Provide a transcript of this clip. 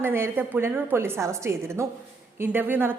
നേരത്തെ Punalur police arrest ചെയ്തിരുന്നു. Interview.